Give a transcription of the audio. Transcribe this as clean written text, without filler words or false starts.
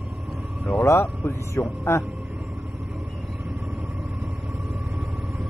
Alors là, position 1.